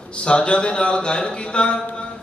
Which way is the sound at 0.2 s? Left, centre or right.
Left.